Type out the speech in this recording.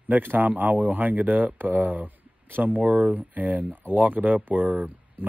Next time I will hang it up somewhere and lock it up where